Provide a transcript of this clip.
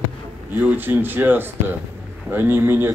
И очень часто они меня.